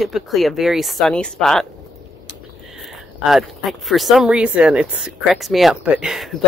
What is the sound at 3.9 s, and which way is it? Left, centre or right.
Speech, centre.